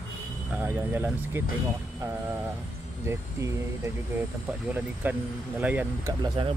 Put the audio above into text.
Jalan-jalan sikit tengok jeti dan juga tempat jualan ikan nelayan dekat belah sana.